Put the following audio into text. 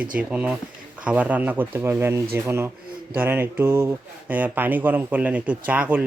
যে কোনো খাবার রান্না করতে পারবেন, যে কোনো ধরেন একটু পানি গরম করলেন, একটু চা করলেন।